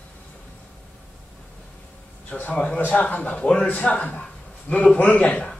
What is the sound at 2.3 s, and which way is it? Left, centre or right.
A man's voice, left.